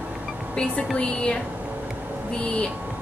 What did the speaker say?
Basically, the